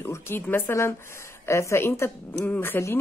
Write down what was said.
الاوركيد مثلا. فانت مخليني.